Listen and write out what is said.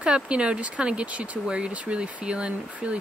Cup, you know, just kind of gets you to where you're just really feeling, really